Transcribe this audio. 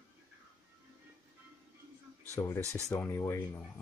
So this is the only way, you know.